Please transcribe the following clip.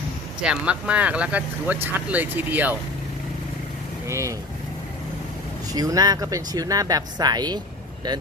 แจ่มมากๆ แล้วก็ถือว่าชัดเลยทีเดียว นี่ ชิวหน้าก็เป็นชิวหน้าแบบใส เดิน